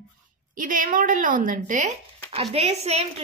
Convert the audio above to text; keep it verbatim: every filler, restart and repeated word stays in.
ఇది ఏ మోడల్లో ఉందంటే అదే సేమ్.